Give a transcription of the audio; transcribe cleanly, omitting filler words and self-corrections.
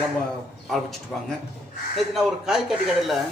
ஆரம்பிச்சிட்ருப்பாங்க. நேற்று நான் ஒரு காய்கறி கடையில்.